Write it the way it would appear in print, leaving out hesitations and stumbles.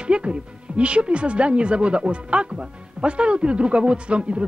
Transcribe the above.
Пекарев еще при создании завода «Ост-Аква» поставил перед руководством и